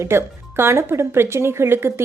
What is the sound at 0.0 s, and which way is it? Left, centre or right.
A woman's voice, right.